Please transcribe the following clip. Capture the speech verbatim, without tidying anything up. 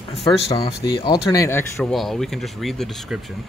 First off, the alternate extra wall, we can just read the description.